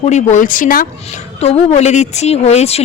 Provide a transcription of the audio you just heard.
বলছি না, তবু বলে দিচ্ছি, হয়েছিল।